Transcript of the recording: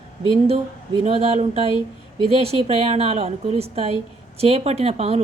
విందు వినోదాలుంటాయి. విదేశీ ప్రయాణాలు అనుకూలిస్తాయి. చేపట్టిన పనులు.